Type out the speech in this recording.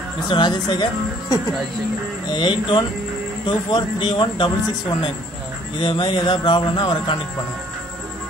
Mister Rajasekar, 8124316619. இதே மாதிரி ஏதாவது ப்ராப்ளம்னா அவரை கான்டாக்ட் பண்ணுங்கள்.